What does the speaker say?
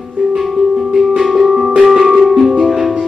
(no speech)